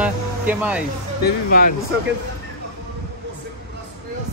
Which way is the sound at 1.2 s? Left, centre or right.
Left.